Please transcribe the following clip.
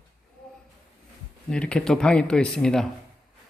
이렇게 또 방이 또 있습니다.